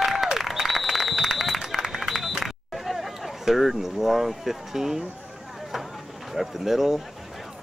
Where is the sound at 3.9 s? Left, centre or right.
Centre.